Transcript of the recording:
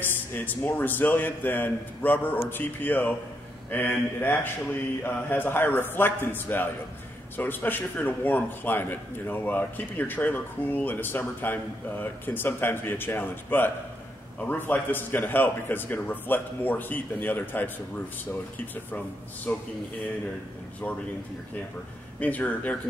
It's more resilient than rubber or TPO, and it actually has a higher reflectance value. So especially if you're in a warm climate, you know, keeping your trailer cool in the summertime can sometimes be a challenge. But a roof like this is going to help because it's going to reflect more heat than the other types of roofs, so it keeps it from soaking in and absorbing into your camper. It means your air